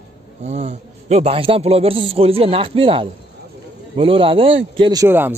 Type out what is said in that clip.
Ha. Yo'q, bankdan pul olib bersa, siz qo'lingizga naqd beradi. Bo'laveradi, kelishaveramiz.